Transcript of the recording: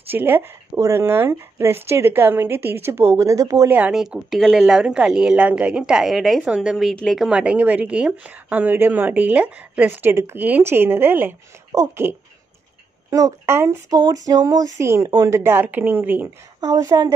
ഉറങ്ങാൻ റെസ്റ്റ് എടുക്കാൻ വേണ്ടി തിരിച്ചു പോകുന്നത് പോലെയാണ് ഈ കുട്ടികളെല്ലാവരും കളിയെല്ലാം കഴിഞ്ഞ് ടയേർഡായി സ്വന്തം വീട്ടിലേക്ക് മടങ്ങി വരികയും അമ്മയുടെ മടിയിൽ റെസ്റ്റ് എടുക്കുകയും ചെയ്യുന്നത് അല്ലേ? Okay. And sports no more seen on the darkening green. അവസാനത്തെ.